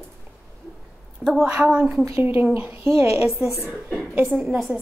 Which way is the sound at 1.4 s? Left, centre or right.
Centre.